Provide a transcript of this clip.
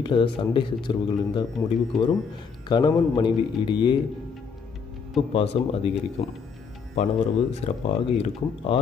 வீட்டில் சண்டை சச்சரவுகள் இருந்தால் முடிவுக்கு வரும். கணவன் மனைவி இடையே பாசம் அதிகரிக்கும். பணவரவு சிறப்பாக இருக்கும்.